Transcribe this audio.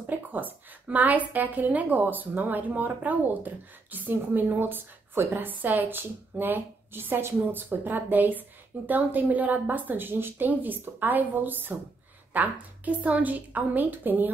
Precoce. Mas é aquele negócio, não é de uma hora para outra. De 5 minutos foi para 7, né? De 7 minutos foi para 10. Então, tem melhorado bastante. A gente tem visto a evolução, tá? Questão de aumento peniano.